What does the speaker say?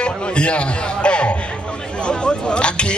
Yeah. Ọ. Aki.